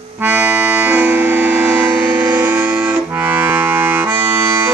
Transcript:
(no speech)